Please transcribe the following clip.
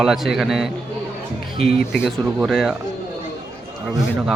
আছে এখানে, ঘি থেকে শুরু করে আরও বিভিন্ন।